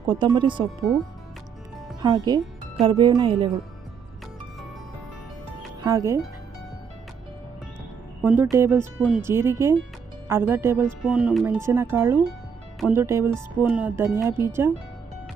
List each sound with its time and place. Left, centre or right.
0.2 s speech: centre
0.9 s speech: centre
2.0 s speech: centre
5.8 s speech: centre
8.2 s speech: centre